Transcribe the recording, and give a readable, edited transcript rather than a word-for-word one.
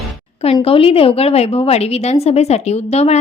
कणकवली देवगड वैभववाडी विधानसभेसाठी उद्धव.